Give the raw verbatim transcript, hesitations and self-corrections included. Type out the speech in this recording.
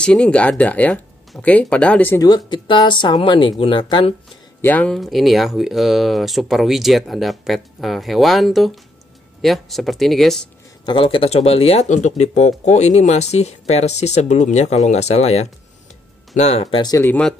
Sini nggak ada ya. Oke, padahal di sini juga kita sama nih gunakan yang ini ya, eh, super widget, ada pet eh, hewan tuh ya, seperti ini guys. Nah, kalau kita coba lihat untuk di Poco ini masih versi sebelumnya kalau nggak salah ya. Nah, versi lima.